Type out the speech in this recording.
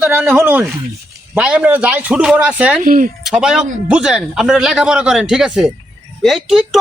শুনুন ভাই, আপনারা যাই ছোট বড় আছেন সবাই বুঝেন, আপনারা লেখাপড়া করেন, ঠিক আছে? এই টিকটক।